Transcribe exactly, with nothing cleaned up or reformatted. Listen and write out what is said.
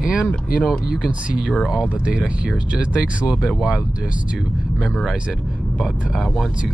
And you know, you can see your all the data here. It just takes a little bit while just to memorize it, but uh, once you